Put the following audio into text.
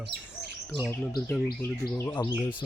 তো আপনাদেরকে আমি বলে দেবো আম গাছ।